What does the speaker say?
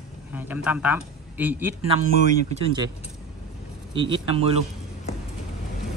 2.88 iX50 nha cô chú anh chị. iX50 luôn.